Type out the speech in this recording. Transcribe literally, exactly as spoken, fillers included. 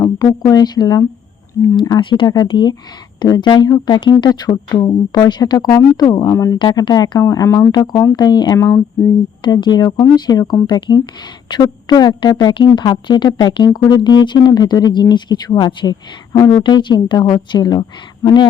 বুক করেছিলাম আশি টাকা দিয়ে। তো যাই হোক, প্যাকিংটা ছোট্ট, পয়সাটা কম তো, মানে টাকাটা অ্যাকাউন্ট অ্যামাউন্টটা কম, তাই অ্যামাউন্টটা যেরকম সেরকম প্যাকিং। ছোট্ট একটা প্যাকিং। ভাবছি এটা প্যাকিং করে দিয়েছে না ভেতরে জিনিস কিছু আছে, আমার ওটাই চিন্তা হচ্ছিল। মানে।